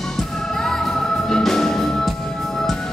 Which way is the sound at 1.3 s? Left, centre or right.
Centre.